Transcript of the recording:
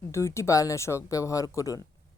দুইটি বালাইনাশক ব্যবহার করুন।